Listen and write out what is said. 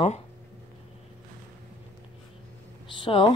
So,